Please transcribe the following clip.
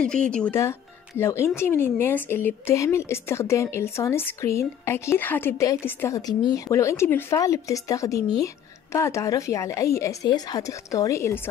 الفيديو ده لو انت من الناس اللي بتهمل استخدام ال sunscreen أكيد هتبدأي تستخدميه، ولو انت بالفعل بتستخدميه فهتعرفي على اي أساس هتختاري.